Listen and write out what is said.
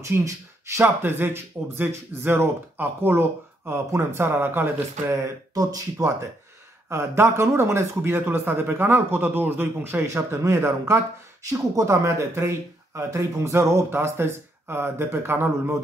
5 70 80 08. Acolo punem țara la cale despre tot și toate. Dacă nu, rămâneți cu biletul ăsta de pe canal, cota 22.67 nu e de aruncat și cu cota mea de 3, 3.08 astăzi de pe canalul meu.